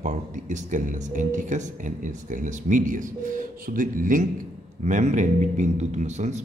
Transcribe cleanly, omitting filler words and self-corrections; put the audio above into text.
About the scalenus anticus and scalenus medius. So the link membrane between two muscles.